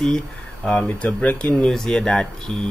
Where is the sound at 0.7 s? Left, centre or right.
Centre.